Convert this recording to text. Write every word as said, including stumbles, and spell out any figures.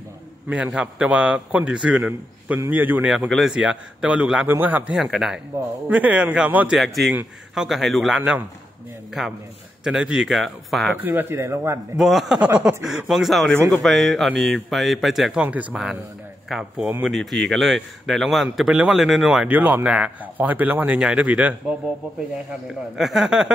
แม่นครับ แต่ว่าคนที่ซื้อนั้นเพิ่นมีอายุเนี่ยเพิ่นก็เลยเสีย แต่ว่าลูกหลานเพิ่นมารับแทนก็ได้ บ่โอ้ แม่นครับเฮาแจกจริงเฮาก็ให้ลูกหลานนำ แม่น ครับ แม่น จังได๋พี่ก็ฝาก ก็คือว่าสิได้รางวัลเนี่ย บ่ วังเช้านี่ผมก็ไปอันนี้ไปไปแจกทองเทศบาล เออได้ ครับผมมื้อนี้พี่ก็เลยได้รางวัลจะเป็นรางวัลเล็กๆน้อยๆเดี๋ยวรอบหน้าขอให้เป็นรางวัลใหญ่ๆเด้อพี่เด้อ บ่บ่บ่เป็นหยังครับน้อยๆ